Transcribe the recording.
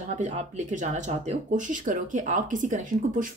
जहाँ पे आप लेकर जाना चाहते हो, कोशिश करो कि आप किसी कनेक्शन को पुश।